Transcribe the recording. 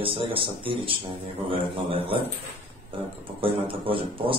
Svega satirične njegove novele, po kojima je također poznat.